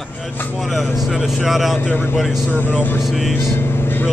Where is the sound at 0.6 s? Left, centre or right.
Centre.